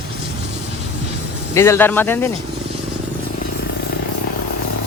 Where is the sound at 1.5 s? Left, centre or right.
Centre.